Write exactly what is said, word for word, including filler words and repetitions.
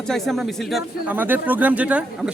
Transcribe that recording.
চাইছি আমরা মিছিলটা, আমাদের প্রোগ্রাম যেটা আমরা।